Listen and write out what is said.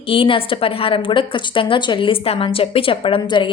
ఈ నష్టపరిహారం కూడా ఖచ్చితంగా చెల్లిస్తామని చెప్పి చెప్పడం జరిగింది.